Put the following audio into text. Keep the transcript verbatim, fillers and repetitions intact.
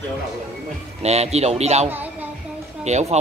Nè, chị Đù đi đâu? Kiểu phong.